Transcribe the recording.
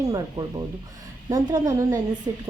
ಮಾಡ್ಕೊಳ್ಬೋದು. ನಂತರ ನಾನು ನೆನೆಸಿಟ್ಕೊಂಡು.